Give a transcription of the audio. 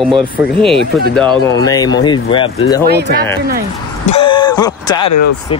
Motherfucker, he ain't put the doggone name on his Raptor the whole time. Name? I'm tired of those sick.